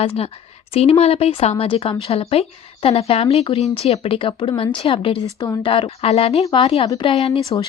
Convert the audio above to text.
సినిమాలపై, సామాజిక అంశాలపై, తన ఫ్యామిలీ గురించి ఎప్పటికప్పుడు మంచి అప్డేట్స్ ఇస్తూ ఉంటారు. అలానే వారి అభిప్రాయాన్ని సోషల్